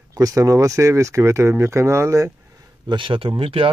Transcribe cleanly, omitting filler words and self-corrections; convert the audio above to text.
Questa nuova serie iscrivetevi al mio canale, lasciate un mi piace.